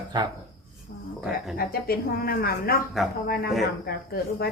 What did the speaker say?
ครับ อ๋อก็อาจจะเป็นห่วงน้ำหม่ำเนาะ ครับ เพราะว่าน้ำหม่ำก็เกิดอุบั